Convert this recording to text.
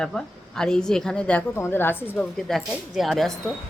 ব্যাপার। আর এই যে এখানে দেখো তোমাদের আশিসবাবুকে দেখাই যে ব্যস্ত।